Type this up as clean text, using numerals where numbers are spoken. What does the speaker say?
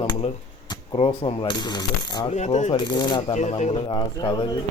നമ്മൾ ക്രോസ് നമ്മൾ അടിക്കുന്നുണ്ട്. ആ ക്രോസ് അടിക്കുന്നതിനകത്താണ് നമ്മൾ ആ കതക്.